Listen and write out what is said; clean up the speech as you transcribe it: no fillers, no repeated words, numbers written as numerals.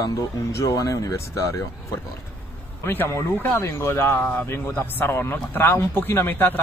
Un giovane universitario fuori porta. Mi chiamo Luca, vengo da Saronno, tra un pochino a metà tra